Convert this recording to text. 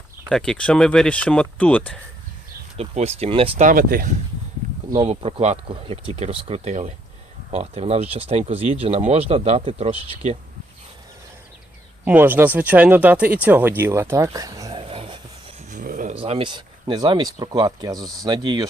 Так, якщо ми вирішимо тут, допустимо, не ставити нову прокладку, як тільки розкрутили. От, і вона вже частенько з'їджена, можна дати трошечки. Можна, звичайно, дати і цього діла, так? Не замість прокладки, а з надією,